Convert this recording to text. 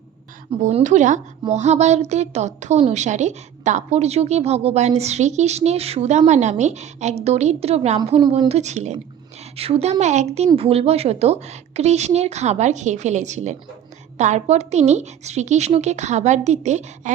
বন্ধুরা, মহাভারতের তথ্য অনুসারে দ্বাপর যুগে ভগবান শ্রীকৃষ্ণের সুদামা নামে এক দরিদ্র ব্রাহ্মণ বন্ধু ছিলেন। সুদামা একদিন ভুলবশত কৃষ্ণের খাবার খেয়ে ফেলেছিলেন। তারপর তিনি শ্রীকৃষ্ণকে খাবার দিতে।